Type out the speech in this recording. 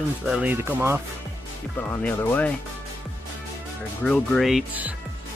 So that'll need to come off. Keep it on the other way. Our grill grates.